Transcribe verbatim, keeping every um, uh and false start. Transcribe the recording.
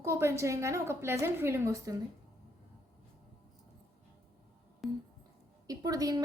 Open చేయగానే ఒక pleasant feeling వస్తుంది. ఇప్పుడు దీని.